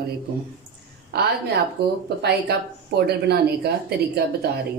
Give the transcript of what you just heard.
वालेकुम। आज मैं आपको पपाई का पाउडर बनाने का तरीका बता रही हूँ।